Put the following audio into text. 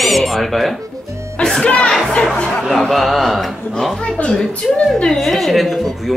이거 알바야? 아, 시끄러! 일로 와봐. 어? 아니, 왜 찍는데? 최신 핸드폰 구경.